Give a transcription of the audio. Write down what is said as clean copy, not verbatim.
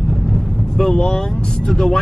Belongs to the